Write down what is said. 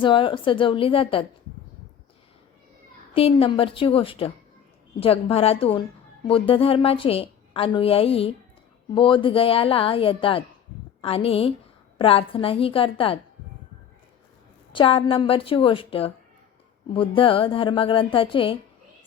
सजवली जातात. 3 नंबरची गोष्ट, जगभरातून बुद्ध धर्माचे अनुयायी बोधगयाला येतात आणि प्रार्थनाही करतात. 4 नंबरची गोष्ट, बुद्ध धर्मग्रंथाचे.